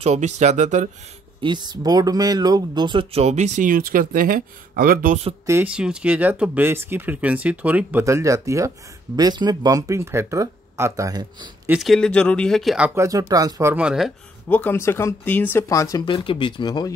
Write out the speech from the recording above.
ज़्यादातर इस बोर्ड में लोग 224 ही यूज करते हैं। अगर 223 यूज किया जाए तो बेस की फ्रीक्वेंसी थोड़ी बदल जाती है, बेस में बम्पिंग फैक्टर आता है। इसके लिए ज़रूरी है कि आपका जो ट्रांसफार्मर है वो कम से कम 3 से 5 एम्पेयर के बीच में हो।